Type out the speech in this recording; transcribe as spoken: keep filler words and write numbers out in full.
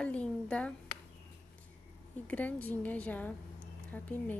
Linda e grandinha já, a pimenta.